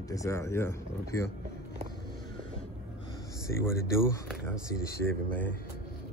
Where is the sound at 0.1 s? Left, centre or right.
Centre.